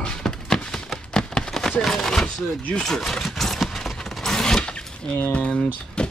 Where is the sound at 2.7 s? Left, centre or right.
Centre.